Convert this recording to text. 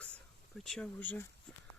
Почав уже.